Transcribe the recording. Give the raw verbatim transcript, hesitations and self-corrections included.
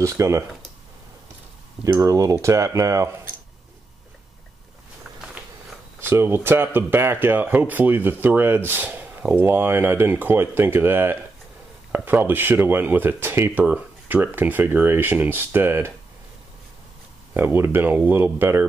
Just gonna give her a little tap now. So we'll tap the back out. Hopefully the threads align. I didn't quite think of that. I probably should have went with a taper drip configuration instead. That would have been a little better.